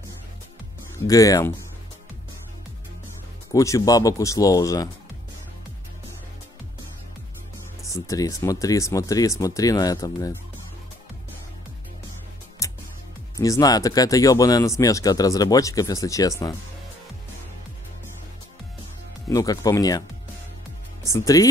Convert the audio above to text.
ГМ. Кучу бабок ушло уже. Смотри, смотри, смотри, смотри на это, блядь. Не знаю, такая-то ебаная насмешка от разработчиков, если честно. Ну, как по мне. Смотри.